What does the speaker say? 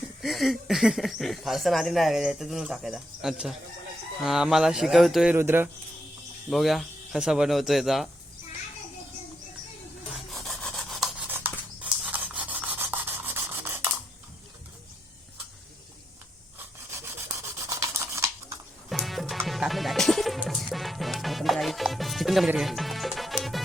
फारसं आधी नाही, याच्यातून टाकायचा. अच्छा, हा आम्हाला शिकवतोय रुद्र. बघूया कसा बनवतोय आता. चिकन कमी करूया.